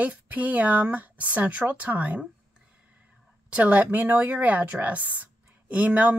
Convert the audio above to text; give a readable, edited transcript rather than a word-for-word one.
p.m. Central Time to let me know your address. Email